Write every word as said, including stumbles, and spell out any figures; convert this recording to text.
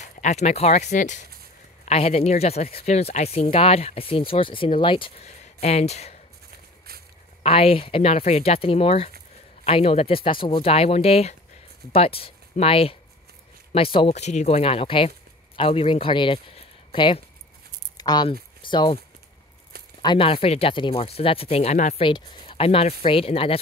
After my car accident, I had that near-death experience. I seen God, I seen Source, I seen the light, and I am not afraid of death anymore. I know that this vessel will die one day, but my, my soul will continue going on, okay? I will be reincarnated, okay? Um, so I'm not afraid of death anymore. So that's the thing. I'm not afraid. I'm not afraid, and I, that's